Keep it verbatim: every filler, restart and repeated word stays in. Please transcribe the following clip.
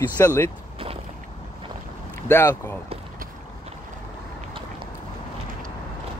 You sell it, the alcohol.